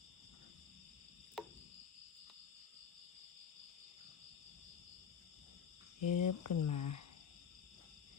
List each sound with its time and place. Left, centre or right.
6.0 s speech: left